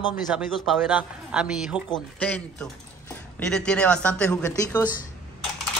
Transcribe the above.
Mis amigos, para ver a mi hijo contento. Mire, tiene bastantes jugueticos.